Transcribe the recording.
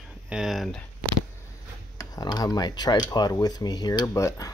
And I don't have my tripod with me here, but